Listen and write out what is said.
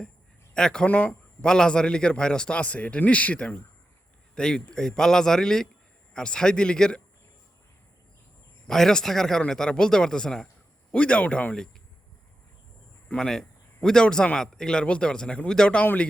এখনও বালাহাজারি লীগের ভাইরাস তো আছে, এটা নিশ্চিত আমি। তাই এই বালাহাজারি লীগ আর সাইদি লীগের ভাইরাস থাকার কারণে তারা বলতে পারতেছে না উইদাউট আওয়ামী লীগ, মানে উইদাউট জামাত, এগুলো আর বলতে পারছে না। এখন উইদাউট আওয়ামী লীগ।